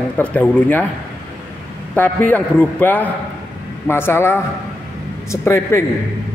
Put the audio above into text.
Terdahulunya, tapi yang berubah masalah stripping.